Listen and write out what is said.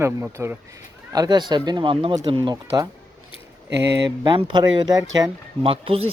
Motoru. Arkadaşlar, benim anlamadığım nokta ben parayı öderken makbuz.